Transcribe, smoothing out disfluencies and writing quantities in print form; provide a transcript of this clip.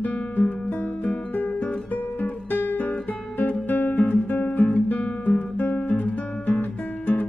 (no speech)